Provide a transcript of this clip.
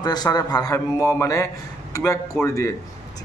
প্ৰেছাৰে ভাৰসাম্য মানে কিবা কৰি দিয়ে।